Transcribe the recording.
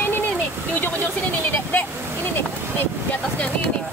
Ini nih, di ujung-ujung sini nih, Dek, Dek. Ini nih, nih di atasnya nih.